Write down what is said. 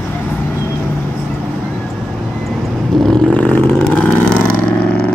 (no speech)